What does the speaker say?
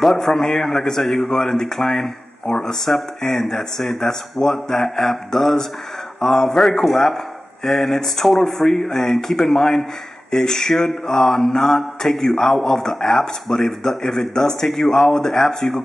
But from here, like I said, you can go ahead and decline or accept, and that's it. That's what that app does. Very cool app, and it's total free. And keep in mind, it should not take you out of the apps, but if it does take you out of the apps, you could